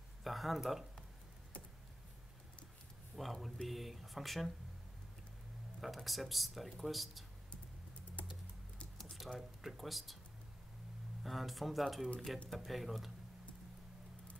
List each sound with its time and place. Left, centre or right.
0.2 s speech: centre
3.2 s speech: centre
5.8 s speech: centre
8.9 s squish: centre
9.6 s speech: centre
11.2 s speech: centre